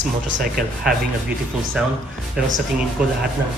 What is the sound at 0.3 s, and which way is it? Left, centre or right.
Speech, right.